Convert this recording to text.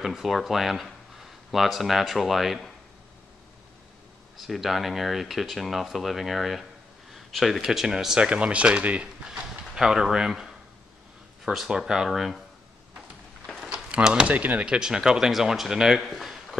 Open floor plan, lots of natural light. See a dining area, kitchen off the living area. Show you the kitchen in a second. Let me show you the powder room, first floor powder room. All right, let me take you into the kitchen. A couple things I want you to note.